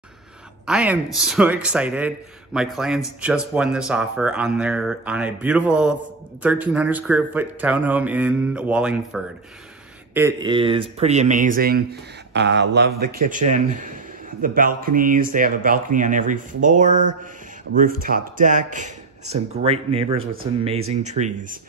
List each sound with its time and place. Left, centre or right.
0.7 s a man's voice: centre